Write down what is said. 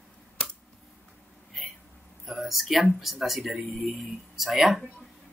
Sekian presentasi dari saya.